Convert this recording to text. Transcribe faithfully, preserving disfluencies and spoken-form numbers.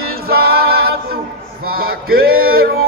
Vaqueiro.